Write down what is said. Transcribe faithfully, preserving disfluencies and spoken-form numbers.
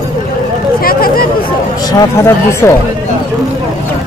সাত হাজার দুশো। সাত হাজার দুশো।